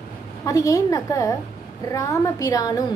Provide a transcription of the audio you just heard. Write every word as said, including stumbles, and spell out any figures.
அது ஏன்னாக்க ராமபிரானும்.